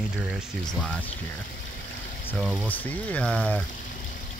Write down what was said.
Major issues last year. So we'll see.